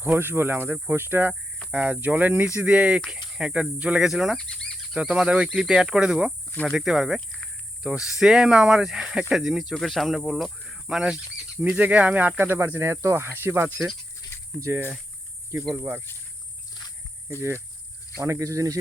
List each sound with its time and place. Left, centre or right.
0.0 s speech: right
1.7 s speech: right
4.1 s speech: centre
4.4 s cricket: centre
4.9 s speech: centre
11.6 s speech: right
13.2 s speech: right
18.2 s speech: right